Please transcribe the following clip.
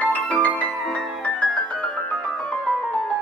(no speech)